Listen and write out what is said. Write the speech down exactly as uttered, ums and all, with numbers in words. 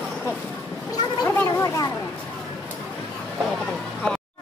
ஒரு பையன் ஒரு பையன்.